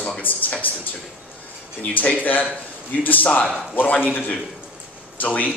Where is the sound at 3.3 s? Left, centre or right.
Left.